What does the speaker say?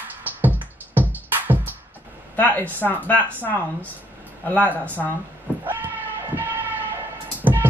That sounds, I like that sound.